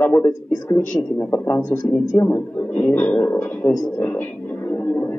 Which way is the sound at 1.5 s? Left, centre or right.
Left.